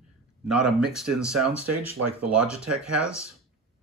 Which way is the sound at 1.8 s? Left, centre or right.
Right.